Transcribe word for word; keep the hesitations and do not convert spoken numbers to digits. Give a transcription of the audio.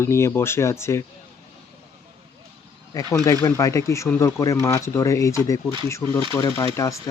নিয়ে বসে আছে। এখন দেখবেন ভাইটা কি সুন্দর করে মাছ ধরে। এই যে দেখুন কি সুন্দর করে ভাইটা আস্তে।